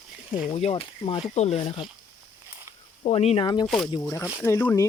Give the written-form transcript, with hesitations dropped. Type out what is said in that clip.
โหยอดมาทุกต้นเลยนะครับ เพราะว่านี่น้ำยังเปิดอยู่นะครับ ในรุ่นนี้